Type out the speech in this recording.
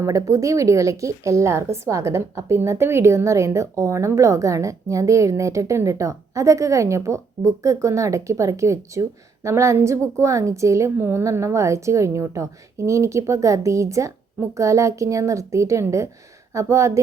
നമ്മുടെ പുതിയ വീഡിയോയിലേക്ക് എല്ലാവർക്കും സ്വാഗതം. അപ്പോൾ ഇന്നത്തെ വീഡിയോ എന്ന് പറയുന്നത് ഓണം വ്ളോഗാണ്. ഞാൻ ദേ എഴുന്നേറ്റിട്ടുണ്ട് കേട്ടോ. അതൊക്കെ കഴിഞ്ഞപ്പോൾ ബുക്കൊക്കെ ഒന്ന് അടക്കി പറക്കി വെച്ചു. നമ്മൾ 5 ബുക്ക് വാങ്ങിച്ചതിൽ 3 എണ്ണം വായിച്ചു കഴിഞ്ഞു കേട്ടോ. ഇനി എനിക്കിപ്പോൾ ഖദീജ മുക്കാലാക്കി ഞാൻ നിർത്തിയിട്ടുണ്ട്. അപ്പോൾ.